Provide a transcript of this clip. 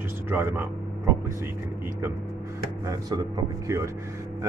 Just to dry them out properly so you can eat them, so they're properly cured.